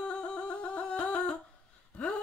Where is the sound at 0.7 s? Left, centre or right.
Left.